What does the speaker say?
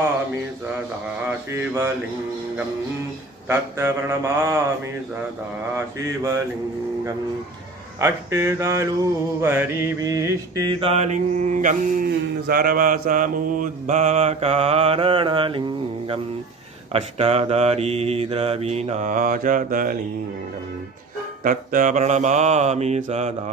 सदा शिवलिङ्गं तत्प्रणमामि सदा शिवलिङ्गम्। अष्टदलुपरिवेष्टितलिङ्गं सर्वसमुद्भवकारणलिङ्गम् अष्टदरिद्रविनाशतलिङ्गं तत्प्रणमामि सदा।